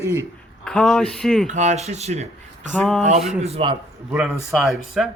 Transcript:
Kaşi. Kaşi Çini. Bizim Kaşi. abimiz var buranın sahibisi.